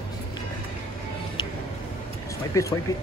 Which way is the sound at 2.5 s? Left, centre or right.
Centre.